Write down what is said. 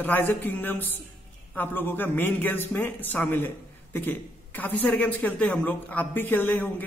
Rise of kingdoms आप लोगों का मेन गेम्स में शामिल है। देखिए काफी सारे गेम्स खेलते हैं हम लोग, आप भी खेल रहे होंगे।